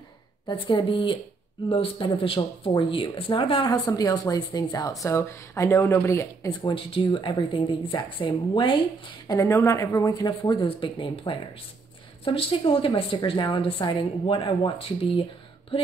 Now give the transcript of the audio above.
that's going to be most beneficial for you. It's not about how somebody else lays things out. So I know nobody is going to do everything the exact same way, and I know not everyone can afford those big name planners. So I'm just taking a look at my stickers now and deciding what I want to be putting.